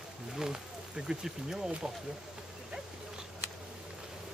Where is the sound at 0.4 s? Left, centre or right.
Centre.